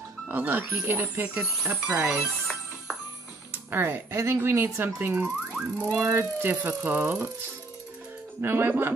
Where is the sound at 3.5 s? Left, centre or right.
Right.